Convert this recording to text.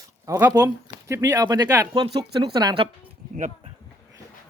เอาครับผม คลิปนี้เอาบรรยากาศความสุขสนุกสนานครับครับ